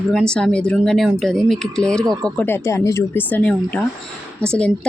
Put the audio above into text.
సుబ్రహ్మణ్య స్వామి ఎదురుగానే ఉంటుంది. మీకు క్లియర్గా ఒక్కొక్కటి అయితే అన్నీ చూపిస్తూనే ఉంటా. అసలు ఎంత.